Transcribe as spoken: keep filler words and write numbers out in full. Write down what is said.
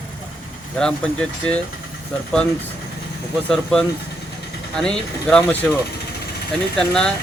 ग्रामपंचायतचे सरपंच, उपसरपंच आणि ग्रामसेवक यांनी त्यांना.